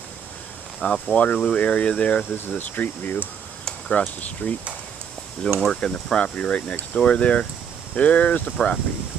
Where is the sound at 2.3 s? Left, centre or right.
Left.